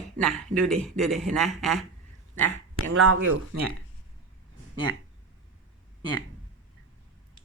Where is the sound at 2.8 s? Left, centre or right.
Right.